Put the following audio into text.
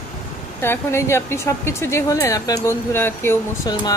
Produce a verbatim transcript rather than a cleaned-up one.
তো এখন এই যে আপনি সবকিছু যে হলেন, আপনার বন্ধুরা কেউ মুসলমান।